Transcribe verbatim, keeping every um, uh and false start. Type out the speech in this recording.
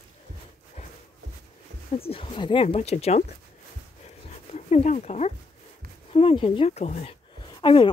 What's over there? A bunch of junk. Broken down car. A bunch of junk over there. I really don't.